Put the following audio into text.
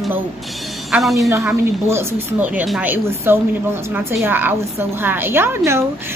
Smoked. I don't even know how many blunts we smoked that night. It was so many blunts. When I tell y'all, I was so high. Y'all know.